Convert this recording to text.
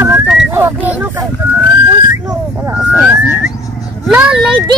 No, lady.